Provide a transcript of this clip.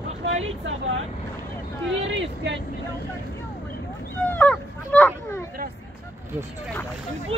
Похвалить собак. Перерыв 5 минут. Здравствуйте.